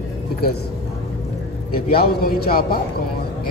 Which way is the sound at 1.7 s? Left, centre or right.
Left.